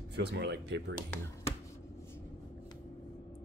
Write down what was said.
Feels more like papery, you know.